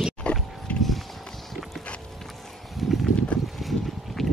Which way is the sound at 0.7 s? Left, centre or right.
Left.